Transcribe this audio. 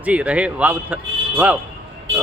રહે વાવ.